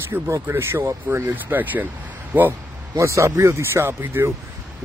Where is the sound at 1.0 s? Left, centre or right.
Right.